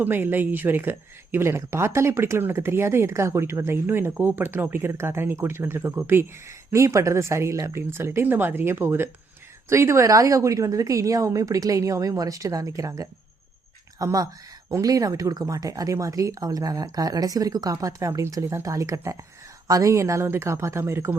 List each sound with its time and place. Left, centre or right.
0.0 s a woman's voice: right